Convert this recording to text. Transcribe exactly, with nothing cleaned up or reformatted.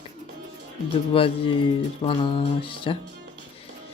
dwanaście.